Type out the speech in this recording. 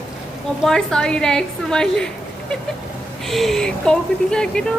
म पर्स अहिरहेको छु मैले। कौकुती लागेर।